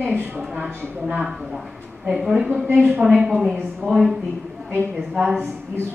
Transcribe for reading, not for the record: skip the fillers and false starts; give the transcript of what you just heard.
Teško, znači, donatora, da je toliko teško nekome izdvojiti 15-20 tisuća.